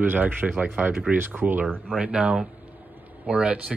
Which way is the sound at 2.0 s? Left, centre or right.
Right.